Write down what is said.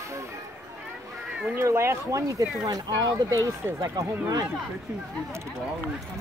When you're last one, you get to run all the bases like a home run. Pitching, she the ball.